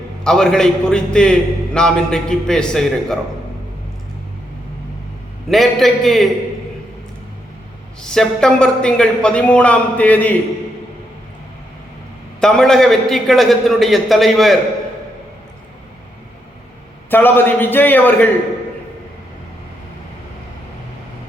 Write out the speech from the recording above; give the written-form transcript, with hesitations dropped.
அவர்களை குறித்து நாம் இன்றைக்கு பேச இருக்கிறோம். நேற்றைக்கு செப்டம்பர் திங்கள் 13ஆம் தேதி தமிழக வெற்றிக் கழகத்தினுடைய தலைவர் தளபதி விஜய் அவர்கள்.